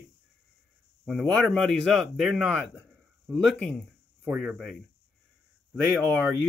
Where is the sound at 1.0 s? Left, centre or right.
Centre.